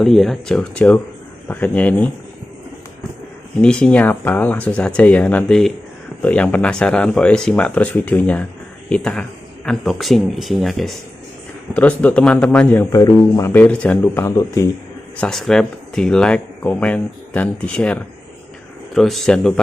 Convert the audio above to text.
Ya, jauh-jauh paketnya ini. Ini isinya apa? Langsung saja ya, nanti untuk yang penasaran pokoknya simak terus videonya. Kita unboxing isinya guys. Terus untuk teman-teman yang baru mampir, jangan lupa untuk di subscribe, di like, komen, dan di share. Terus jangan lupa.